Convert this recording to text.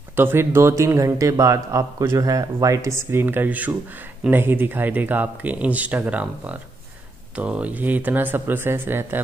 तो फिर 2-3 घंटे बाद आपको जो है वाइट स्क्रीन का इशू नहीं दिखाई देगा आपके इंस्टाग्राम पर। तो ये इतना सा प्रोसेस रहता है।